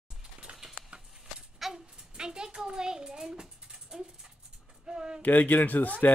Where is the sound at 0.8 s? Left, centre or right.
Right.